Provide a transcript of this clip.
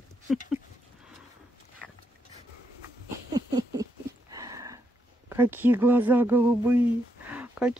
Какие глаза голубые, какие.